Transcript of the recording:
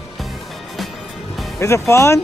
Is it fun?